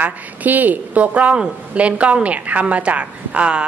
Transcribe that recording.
ที่ตัวกล้องเลนส์กล้องเนี่ยทำมาจาก